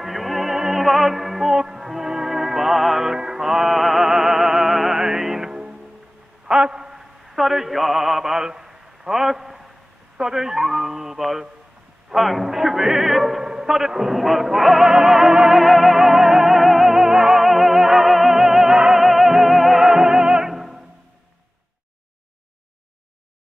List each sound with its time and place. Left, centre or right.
0.0 s music: centre
1.5 s music: centre
6.4 s a sound: right
7.2 s mantra: centre
10.1 s dog: centre
12.1 s music: centre
15.6 s music: centre